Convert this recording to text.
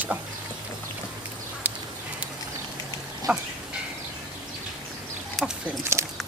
Al. Aferin sana.